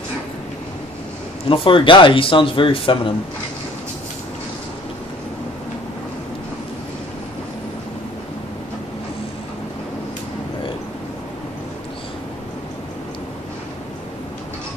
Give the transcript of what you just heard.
You know, for a guy, he sounds very feminine. Alright.